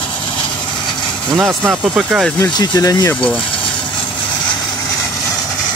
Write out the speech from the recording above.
У нас на ППК измельчителя не было.